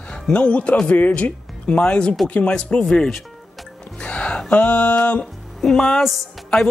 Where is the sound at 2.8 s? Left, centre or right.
Centre.